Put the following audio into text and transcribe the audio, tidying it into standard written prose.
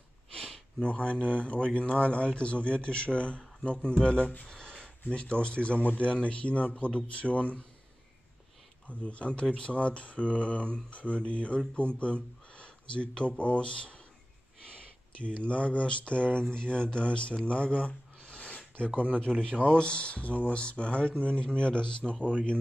Noch eine original alte sowjetische Nockenwelle, nicht aus dieser modernen China-Produktion. Also das Antriebsrad für die Ölpumpe sieht top aus. Die Lagerstellen hier, da ist der Lager. Der kommt natürlich raus. Sowas behalten wir nicht mehr. Das ist noch original.